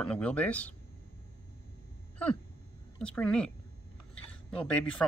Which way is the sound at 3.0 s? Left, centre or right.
Centre.